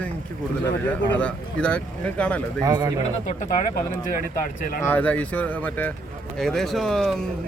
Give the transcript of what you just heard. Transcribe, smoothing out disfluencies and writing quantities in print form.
എനിക്ക് കൂടുതൽ അറിയില്ല. അതാ ഇതാ നിങ്ങൾക്ക് കാണാലോ ഇത്. ഇവിടുന്ന് തൊട്ട് താഴെ 15 അടി താഴ്ചയിലാണ്. ഇതാ ഈശ്വർ മറ്റേ ഏകദേശം.